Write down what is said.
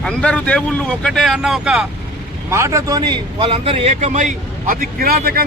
అందరూ దేవుళ్ళు ఒకటే అన్న ఒక మాటతోని వాళ్ళందరూ ఏకమై అతి కిరాతకంగా.